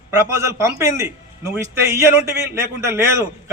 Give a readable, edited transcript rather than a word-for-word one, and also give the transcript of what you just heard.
Proposal పంపింది. నువ్వు ఇస్తే ఇయ్యనుంటివి, లేకుంటే లేదు.